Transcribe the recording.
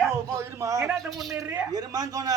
இருமா. என்னத்த முன்னேறி? இருமான்னு சொன்ன.